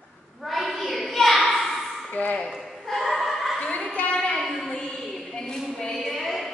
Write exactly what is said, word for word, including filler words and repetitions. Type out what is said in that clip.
Right here. Yes! Good. Do it again and leave. And you waited.